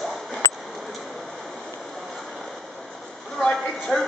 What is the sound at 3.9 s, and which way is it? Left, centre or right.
Speech, centre.